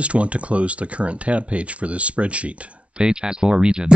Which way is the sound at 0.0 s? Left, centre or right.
Right.